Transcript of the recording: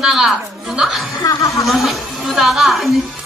루나가? 루나가.